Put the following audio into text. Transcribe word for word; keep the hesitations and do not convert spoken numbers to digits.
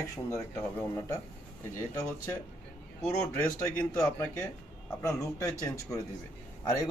সুন্দর একটা হবে ওড়নাটা। এই যে এটা হচ্ছে পুরো ড্রেসটা কিন্তু আপনাকে আপনার লুকটাই চেঞ্জ করে দিবে। আর।